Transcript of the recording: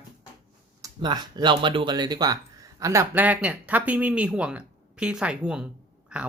มาเรามาดูกันเลยดีกว่า อันดับแรกเนี่ย ถ้าพี่ไม่มีห่วงอ่ะพี่ใส่ห่วงหา